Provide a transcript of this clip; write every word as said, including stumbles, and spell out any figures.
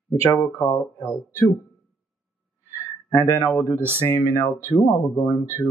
which I will call L two. And then I will do the same in L two. I will go into